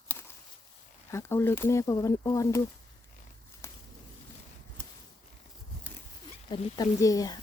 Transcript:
หักเอาเลิกแน่เพราะว่ามันอ่อนอยู่ อันนี้ตำแย